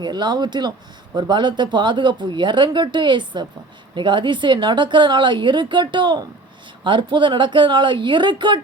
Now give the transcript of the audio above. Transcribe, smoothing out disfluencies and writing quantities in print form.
எல்லாவற்றிலும் ஒரு பலத்தை பாதுகாப்பு இறங்கட்டும் ஏசப்பா. இன்னைக்கு அதிசயம் நடக்கிறதுனால இருக்கட்டும், அற்புதம் நடக்கிறதுனால இருக்கட்டும்.